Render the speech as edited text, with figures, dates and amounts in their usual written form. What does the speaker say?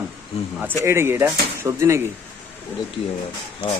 আচ্ছা, এটা কি, এটা সবজি নাকি? ওটা কি হবে? হ্যাঁ।